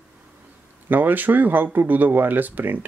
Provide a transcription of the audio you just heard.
Now I'll show you how to do the wireless print.